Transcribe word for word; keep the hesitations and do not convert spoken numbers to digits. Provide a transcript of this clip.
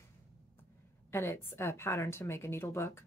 And it's a pattern to make a needle book.